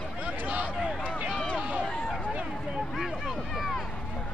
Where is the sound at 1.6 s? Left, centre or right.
Right.